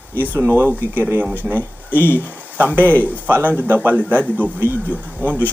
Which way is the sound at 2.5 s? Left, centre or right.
Right.